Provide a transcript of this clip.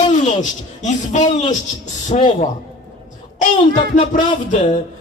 Wolność i z wolność słowa. On tak naprawdę